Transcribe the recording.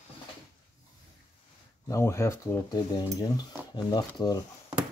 Now we have to rotate the engine, and after